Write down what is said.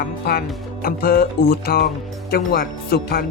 มพันธ์อำเภออู่ทอง จังหวัดสุพรรณ